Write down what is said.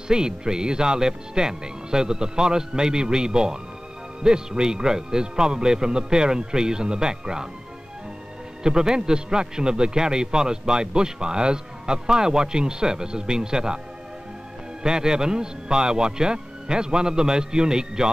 Seed trees are left standing so that the forest may be reborn. This regrowth is probably from the parent trees in the background. To prevent destruction of the Karri forest by bushfires, a fire-watching service has been set up. Pat Evans, fire watcher, has one of the most unique jobs.